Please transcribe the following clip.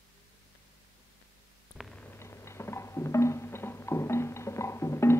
(no speech)